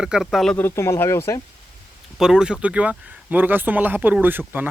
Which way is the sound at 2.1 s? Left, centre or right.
Centre.